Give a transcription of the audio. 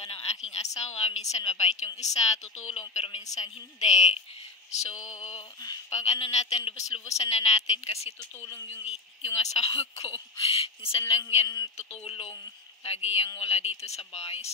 Ng aking asawa, minsan mabait yung isa, tutulong, pero minsan hindi. So, pag ano natin, lubos-lubusan na natin kasi tutulong yung asawa ko. Minsan lang yan tutulong. Lagi yang wala dito sa bahay.